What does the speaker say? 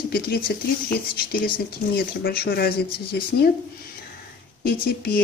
33-34 сантиметра. Большой разницы здесь нет. И теперь